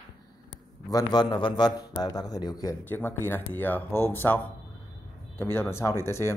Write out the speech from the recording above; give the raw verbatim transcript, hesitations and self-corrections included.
Vân vân và vân vân là chúng ta có thể điều khiển chiếc Mackie này. Thì uh, hôm sau, trong video lần sau thì tê xê em.